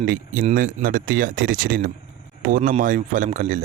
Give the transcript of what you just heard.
ഇന്ന് നടത്തിയ തിരച്ചിലിനും പൂർണ്ണമായും ഫലം കണ്ടില്ല.